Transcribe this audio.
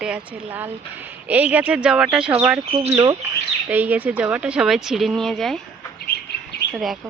আছে লাল। এই গাছের জবাটা সবার খুব লোভ, তো এই গাছের জবাটা সবাই ছিঁড়ে নিয়ে যায়। তো দেখো।